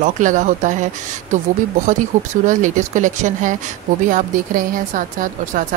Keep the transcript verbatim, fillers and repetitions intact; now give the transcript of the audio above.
Lock लगा होता है, तो वो भी बहुत ही खूबसूरत लेटेस्ट कलेक्शन है, वो भी आप देख रहे हैं साथ साथ। और साथ साथ।